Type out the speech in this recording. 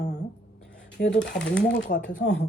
얘도 다 못 먹을 것 같아서.